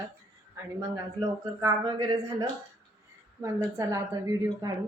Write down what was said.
आणि मग आज लवकर काम वगैरे झालं, म्हणलं चला आता व्हिडिओ काढू.